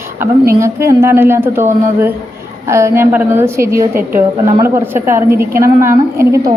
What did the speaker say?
അപ്പം നിങ്ങൾക്ക് എന്താണ് ഇതിനകത്ത് തോന്നുന്നത്? ഞാൻ പറയുന്നത് ശരിയോ തെറ്റോ? അപ്പം നമ്മൾ കുറച്ചൊക്കെ അറിഞ്ഞിരിക്കണമെന്നാണ് എനിക്ക് തോന്നുന്നത്.